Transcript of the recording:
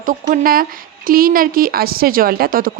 ততক্ষণ না ক্লিন আর কি আসছে জলটা, ততক্ষণ।